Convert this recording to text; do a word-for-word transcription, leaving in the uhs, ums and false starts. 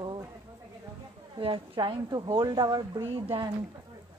We are trying to hold our breath and.